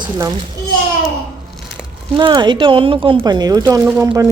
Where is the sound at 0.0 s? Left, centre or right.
Centre.